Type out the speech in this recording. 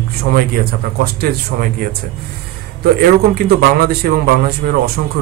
সময় গিয়েছে, আপনার কষ্টের সময় গিয়েছে। তো এরকম কিন্তু বাংলাদেশে এবং বাংলাদেশের অসংখ্য।